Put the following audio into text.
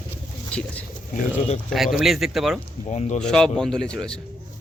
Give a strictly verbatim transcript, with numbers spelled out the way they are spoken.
ঠিক আছে। লেজও দেখতে পারো। একদম লেজ দেখতে পারো। বন্ধ লেজ। সব বন্ধ লেজ রয়েছে।